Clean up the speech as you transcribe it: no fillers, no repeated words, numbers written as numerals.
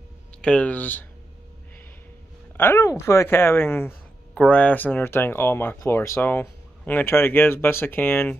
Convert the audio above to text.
Because I don't feel like having grass and everything on my floor, so I'm going to try to get as best I can.